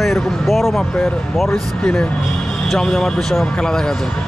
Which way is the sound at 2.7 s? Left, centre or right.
Centre.